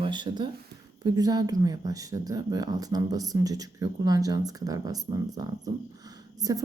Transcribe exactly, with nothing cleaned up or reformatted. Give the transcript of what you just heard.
Başladı. Böyle güzel durmaya başladı. Böyle altından basınca çıkıyor. Kullanacağınız kadar basmanız lazım. Sephora.